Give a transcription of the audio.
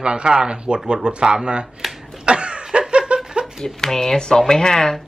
หลังข้างบทสามนะ หยิบแหม2ไป5